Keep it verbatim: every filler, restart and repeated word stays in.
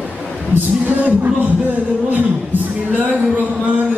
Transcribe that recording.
Bismillahirrahmanirrahim. Bismillahirrahmanirrahim.